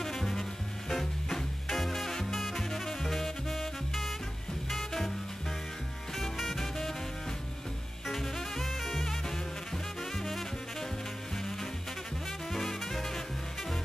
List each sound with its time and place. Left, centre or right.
0.0 s music: centre
6.3 s music: centre
8.1 s music: centre
12.5 s music: centre